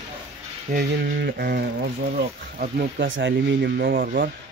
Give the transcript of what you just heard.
Keyin arzonroq обмотка si alyuminiy мыналар бар.